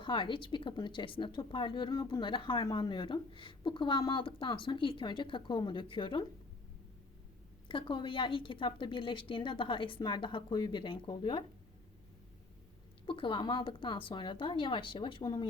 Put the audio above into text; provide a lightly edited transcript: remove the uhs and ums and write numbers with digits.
Hariç bir kapın içerisinde toparlıyorum ve bunları harmanlıyorum. Bu kıvamı aldıktan sonra ilk önce kakaomu döküyorum. Kakao ve yağ ilk etapta birleştiğinde daha esmer, daha koyu bir renk oluyor. Bu kıvamı aldıktan sonra da yavaş yavaş unumu